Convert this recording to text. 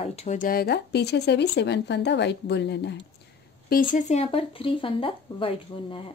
White हो जाएगा। पीछे से भी 7 फंदा वाइट बुन लेना है। पीछे से यहाँ पर 3 फंदा वाइट बुनना है।